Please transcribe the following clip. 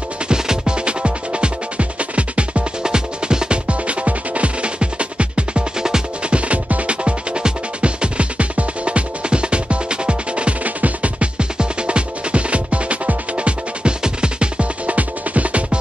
(no speech)